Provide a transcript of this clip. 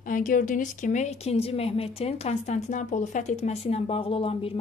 Gördüyünüz kimi 2-ci Mehmetin Konstantinopolu fəth etməsi ilə bağlı olan bir